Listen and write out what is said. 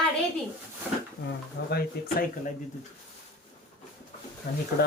गाडी आहे ती. हो का, इथे एक सायकल आहे तिथे आणि इकडं.